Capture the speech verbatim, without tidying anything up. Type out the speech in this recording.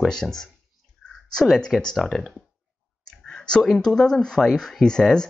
Questions. So let's get started. So in two thousand five, he says,